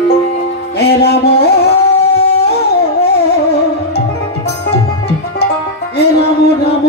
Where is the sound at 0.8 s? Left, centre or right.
Left.